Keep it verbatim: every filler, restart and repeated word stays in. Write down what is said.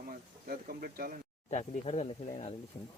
આમાં ત્યાં કમ્પ્લીટ ચાલે ને. टाकली खरं झालं, लाईन आलेली.